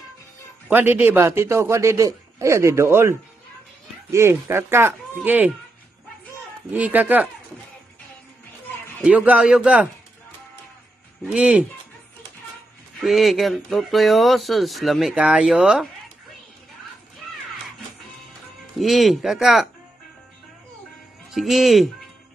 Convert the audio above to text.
Kuha didi ba? Tito, kuha didi. Ayo di dool. Sige, kaka. Sige. Sige, kaka. Ayuga, ayuga. Sige. Sige, kay tutoy oh. Sus, lami kayo. Sige, kaka. Sige.